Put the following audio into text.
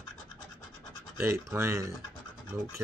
They playing. No cap.